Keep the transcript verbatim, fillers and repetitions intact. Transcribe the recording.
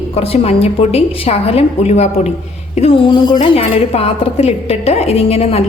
കുറച്ച് മഞ്ഞൾപ്പൊടി, ശകലം ഉലുവാപ്പൊടി, ഇത് മൂന്നും കൂടെ ഞാനൊരു പാത്രത്തിലിട്ടിട്ട് ഇതിങ്ങനെ നല്ല.